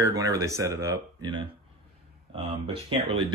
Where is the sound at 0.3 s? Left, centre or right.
Centre.